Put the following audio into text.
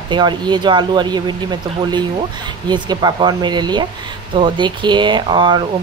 हैं। और ये जो आलू और ये भिंडी मैं तो बोली ही हूँ, ये इसके पापा और मेरे लिए। तो देखिए, और।